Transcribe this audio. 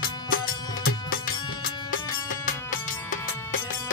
তোমার বসতি।